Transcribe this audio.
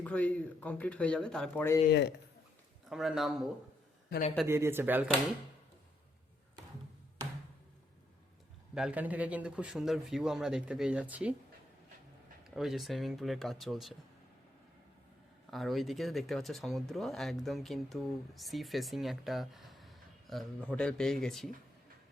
শীঘ্রই কমপ্লিট হয়ে যাবে, তারপরে আমরা নামবো। এখানে একটা দিয়ে দিয়েছে ব্যালকনি। ব্যালকনি থেকে কিন্তু খুব সুন্দর ভিউ আমরা দেখতে পেয়ে যাচ্ছি। ওই যে সুইমিং পুলের কাজ চলছে, আর ওইদিকে দেখতে পাচ্ছ সমুদ্র, একদম কিন্তু সি ফেসিং একটা হোটেল পেয়ে গেছি।